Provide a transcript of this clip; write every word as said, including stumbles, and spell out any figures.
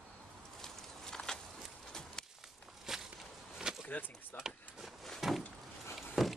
Okay, that thing's stuck.